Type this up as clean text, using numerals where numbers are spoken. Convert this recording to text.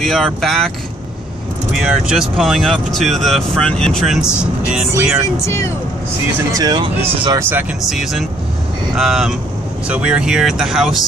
We are back. We are just pulling up to the front entrance, and we are Season 2. Season 2. This is our second season. So we are here at the house.